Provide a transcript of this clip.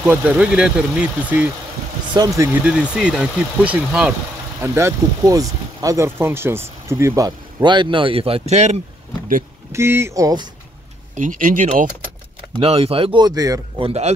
Because the regulator need to see something he didn't see it and keep pushing hard, and that could cause other functions to be bad. Right now, if I turn the key off, engine off, now if I go there on the